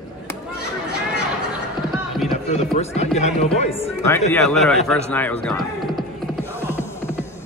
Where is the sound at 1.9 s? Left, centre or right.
Centre.